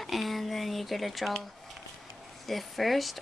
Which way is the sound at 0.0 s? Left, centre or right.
Centre.